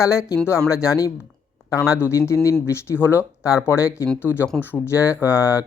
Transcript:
কিন্তু আমরা জানি টানা দুদিন তিন দিন বৃষ্টি হলো, তারপরে কিন্তু যখন সূর্যের।